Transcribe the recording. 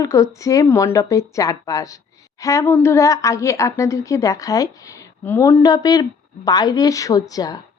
করছে মণ্ডপের চারপাশ। হ্যাঁ বন্ধুরা, আগে আপনাদেরকে দেখায় মণ্ডপের বাইরের সজ্জা।